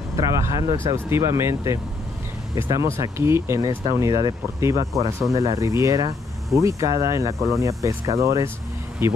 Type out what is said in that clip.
Trabajando exhaustivamente. Estamos aquí en esta unidad deportiva Corazón de la Riviera, ubicada en la colonia Pescadores. Y